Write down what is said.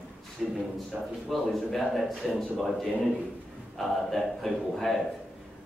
Sydney and stuff as well, is about that sense of identity that people have.